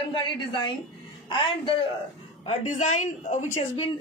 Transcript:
Kalamkari design, and the design which has been